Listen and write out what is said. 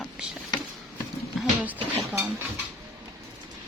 Yapmışlar. Aha, burası da kapandı.